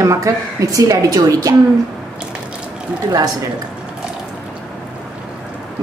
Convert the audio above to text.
നമുക്ക് മിക്സിയിൽ അടിച്ചൊഴിക്കാം. എന്നിട്ട് ഗ്ലാസ്സിലെടുക്കാം.